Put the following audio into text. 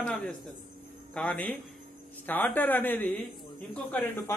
Of చేస్తుంది. కానీ starter అనేది ఇంకొక రెండు.